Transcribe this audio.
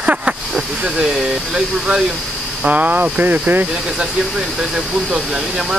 Este es de el iFull Radio. Ah, ok, ok. Tiene que estar siempre en 13 puntos. La línea más